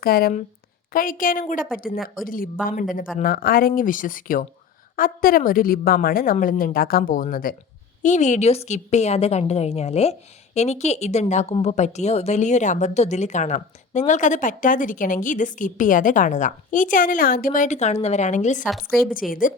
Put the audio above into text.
നമസ്കാരം. കഴിക്കാനും കൂടെ പറ്റുന്ന ഒരു ലിപ് ബാം ഉണ്ടെന്ന് പറഞ്ഞാൽ ആരെങ്കിലും വിശ്വസിക്കുമോ? അത്തരമൊരു ലിപ് ബാമാണ് നമ്മളിന്ന് ഉണ്ടാക്കാൻ പോകുന്നത്. ഈ വീഡിയോ സ്കിപ്പ് ചെയ്യാതെ കണ്ടു കഴിഞ്ഞാൽ എനിക്ക് ഇതുണ്ടാക്കുമ്പോൾ പറ്റിയ വലിയൊരു അബദ്ധം ഇതിൽ കാണാം. നിങ്ങൾക്കത് പറ്റാതിരിക്കണമെങ്കിൽ ഇത് സ്കിപ്പ് ചെയ്യാതെ കാണുക. ഈ ചാനൽ ആദ്യമായിട്ട് കാണുന്നവരാണെങ്കിൽ സബ്സ്ക്രൈബ് ചെയ്ത്